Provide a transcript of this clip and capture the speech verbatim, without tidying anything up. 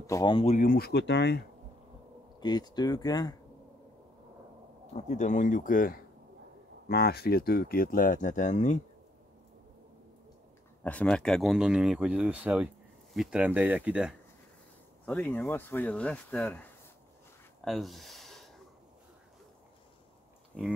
A hamburgi muskotály, két tőke. Hát ide mondjuk másfél tőkét lehetne tenni. Ezt meg kell gondolni még, hogy az ősszel, hogy mit rendeljek ide. A lényeg az, hogy ez az Eszter, ez én